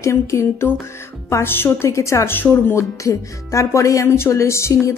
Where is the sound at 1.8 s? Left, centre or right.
Left.